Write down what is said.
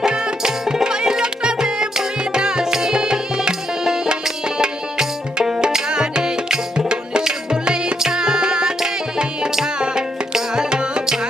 ওই লোকটা যে বৈদাসী, তারে কোন সে ভুলেই তারে ভালোবাসি।